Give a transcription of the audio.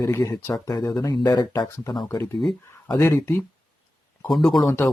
ತೆರಿಗೆ ಹೆಚ್ಚಾಗ್ತಾ ಇದೆ, ಅದನ್ನು ಇಂಡೈರೆಕ್ಟ್ ಟ್ಯಾಕ್ಸ್ ಅಂತ ನಾವು ಕರಿತೀವಿ. ಅದೇ ರೀತಿ ಕೊಂಡುಕೊಳ್ಳುವಂತಹ.